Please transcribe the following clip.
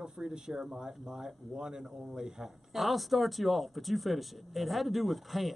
Feel free to share my one and only hack. I'll start you off, but you finish it. It had to do with pants.